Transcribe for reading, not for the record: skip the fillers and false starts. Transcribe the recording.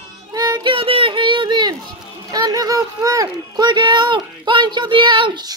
Good evening. And the for quick out, find something else.